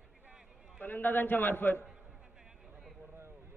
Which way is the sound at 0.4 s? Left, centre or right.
Centre.